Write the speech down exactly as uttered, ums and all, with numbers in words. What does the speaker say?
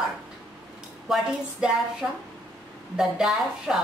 What is diaphragm? The diaphragm.